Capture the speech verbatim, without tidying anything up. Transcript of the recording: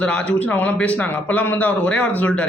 ஆச்சு ஊச்சுன்னு அவங்களாம் பேசினாங்க. அப்போல்லாம் வந்து அவர் ஒரே வார்த்தை சொல்லிட்டார்.